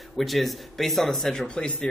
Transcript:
Which is based on the central place theory.